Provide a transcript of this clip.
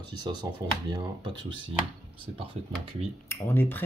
Si ça s'enfonce bien, pas de souci, c'est parfaitement cuit. On est prêt.